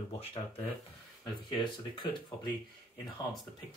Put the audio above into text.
Washed out there over here, so they could probably enhance the picture.